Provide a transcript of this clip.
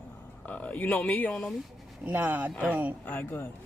You know me? You don't know me? Nah, I don't. All right, good.